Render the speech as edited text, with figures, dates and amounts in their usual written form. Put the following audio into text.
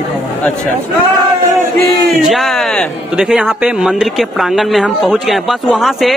अच्छा जय। तो देखिए यहाँ पे मंदिर के प्रांगण में हम पहुंच गए हैं। बस वहां से।